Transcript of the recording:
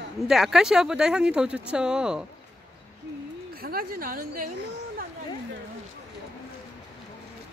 근데 아카시아보다 향이 더 좋죠. 강하진 않은데 은은한 향이.